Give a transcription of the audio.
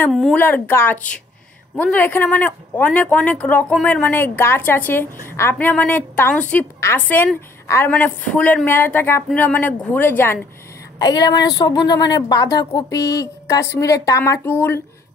মূলার গাছ। বন্ধুরা, এখানে মানে অনেক অনেক রকমের মানে গাছ আছে। আপনারা মানে টাউনশিপ আসেন আর মানে ফুলের মেলাটাকে আপনারা মানে ঘুরে যান। এগুলা মানে সব বন্ধু মানে বাঁধাকপি, কাশ্মীরের টামাটুল।